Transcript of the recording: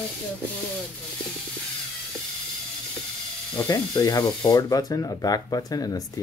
Okay, so you have a forward button, a back button, and a steer.